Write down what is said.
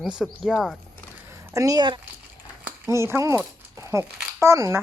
สุดยอด อันนี้มีทั้งหมด6ต้นนะ